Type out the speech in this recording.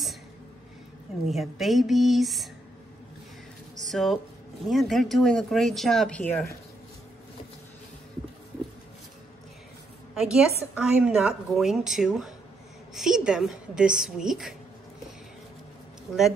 And we have babies. So yeah, they're doing a great job here. I guess I'm not going to feed them this week. Let